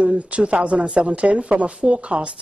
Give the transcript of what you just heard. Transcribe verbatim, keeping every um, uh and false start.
June two thousand seventeen from a forecast.